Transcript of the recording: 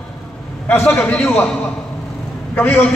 ऐसा कभी नहीं हुआ, कभी गलती।